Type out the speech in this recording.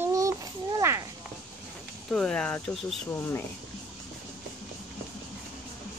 你吃啦。对啊，就是说没。